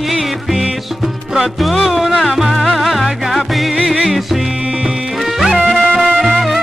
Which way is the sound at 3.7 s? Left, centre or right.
Centre.